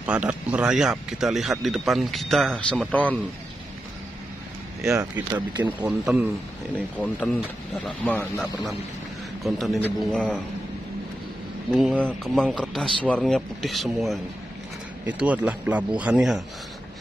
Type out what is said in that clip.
Padat merayap, kita lihat di depan kita semeton. Ya, kita bikin konten. Ini konten udah lama nggak pernah bikin konten. Ini bunga kembang kertas warnanya putih semua. Itu adalah pelabuhannya.